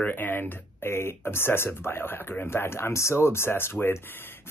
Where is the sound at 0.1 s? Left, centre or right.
Left.